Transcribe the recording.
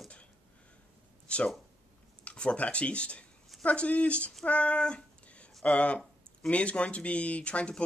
So, for PaxEast, me is going to be trying to pull